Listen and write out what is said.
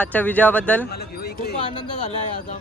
आजच्या विजयाबद्दल? खूप आनंद झाला आहे आज.